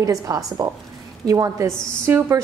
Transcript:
As possible. You want this super,